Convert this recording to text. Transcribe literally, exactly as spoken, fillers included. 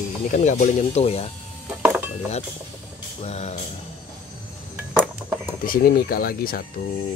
Ini kan nggak boleh nyentuh ya. Lihat. Nah, di sini mika lagi satu.